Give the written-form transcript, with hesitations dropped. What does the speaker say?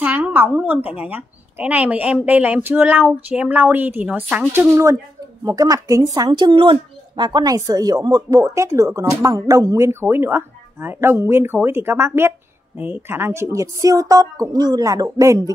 Sáng bóng luôn cả nhà nhá. Cái này mà em, đây là em chưa lau, chứ em lau đi thì nó sáng trưng luôn. Một cái mặt kính sáng trưng luôn. Và con này sở hữu một bộ tét lửa của nó bằng đồng nguyên khối nữa. Đấy, đồng nguyên khối thì các bác biết. Đấy, khả năng chịu nhiệt siêu tốt cũng như là độ bền.